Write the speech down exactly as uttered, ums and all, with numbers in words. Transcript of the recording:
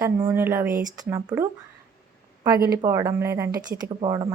నూనెలో వేస్తున్నప్పుడు పగిలిపోవడం లేదంటే చితికిపోవడం.